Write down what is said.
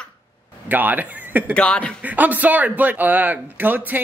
God. God. I'm sorry, but Goten.